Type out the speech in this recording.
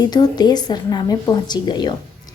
સીધો તે સરનામે પહોંચી ગયો.